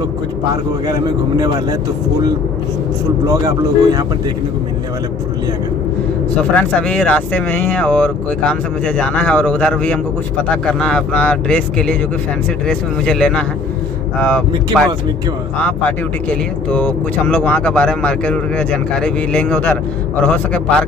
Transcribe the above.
कुछ पार्क वगैरह में घूमने वाला है, तो फुल ब्लॉग आप लोगों को यहाँ पर देखने को मिलने वाला है पुरुलिया का। सो फ्रेंड्स अभी रास्ते में ही है और कोई काम से मुझे जाना है और उधर भी हमको कुछ पता करना है अपना ड्रेस के लिए, जो कि फैंसी ड्रेस में मुझे लेना है। Mickey mouse. हाँ, पार्टी उटी के लिए। तो कुछ हम लोग वहाँ का बारे में मार्केट का जानकारी भी लेंगे उधर, और हो सके पार्क।